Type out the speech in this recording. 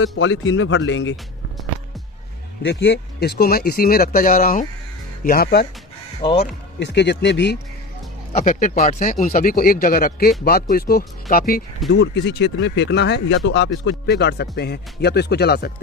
एक पॉलीथीन में भर लेंगे। देखिए, इसको मैं इसी में रखता जा रहा हूँ यहाँ पर, और इसके जितने भी अफेक्टेड पार्ट्स हैं उन सभी को एक जगह रख के बाद को इसको काफ़ी दूर किसी क्षेत्र में फेंकना है, या तो आप इसको पे गाड़ सकते हैं या तो इसको जला सकते हैं।